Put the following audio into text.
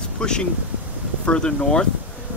Pushing further north.